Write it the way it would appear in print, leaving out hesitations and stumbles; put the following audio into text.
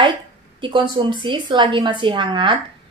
Baik dikonsumsi selagi masih hangat.